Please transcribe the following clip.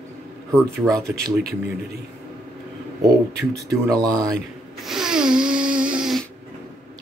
Heard throughout the chili community. Old Toot's doing a line.